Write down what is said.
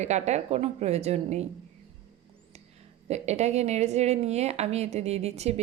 কাটার কোনো প্রয়োজন নেই। তো এটাকে নেড়ে চেড়ে নিয়ে আমি এতে দিয়ে দিচ্ছি।